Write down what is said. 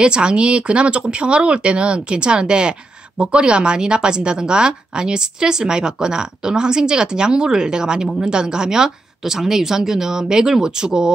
내 장이 그나마 조금 평화로울 때는 괜찮은데 먹거리가 많이 나빠진다든가 아니면 스트레스를 많이 받거나 또는 항생제 같은 약물을 내가 많이 먹는다든가 하면 또 장내 유산균은 맥을 못 추고.